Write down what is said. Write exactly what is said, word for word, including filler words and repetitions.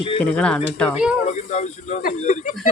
ചിക്കനുകളാണ് കേട്ടോ.